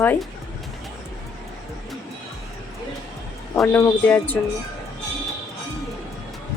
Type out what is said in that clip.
হয় অন্নভোগ দেওয়ার জন্য।